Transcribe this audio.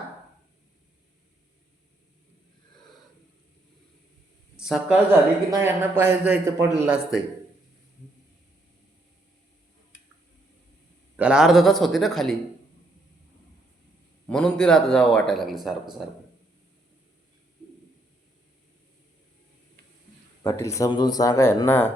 सकाळ झाली की नाही यांना बाहेर जायचं पडलेलं असतंय. काल अर्धा तास होते ना खाली, म्हणून तिला आता जावं वाटायला लागलं सारखं सारखं. पाटील समजून सांगा यांना.